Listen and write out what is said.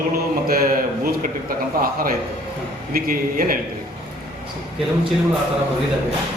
ಮತ್ತು ಬೂಜು ಕಟ್ಟಿರ್ತಕ್ಕಂಥ ಆಹಾರ ಇತ್ತು. ಇದಕ್ಕೆ ಏನು ಹೇಳ್ತೀವಿ? ಸೊ ಕೆಲವೊಂದು ಚೀಲಗಳು ಆ ಥರ ಬಂದಿದ್ದಾವೆ.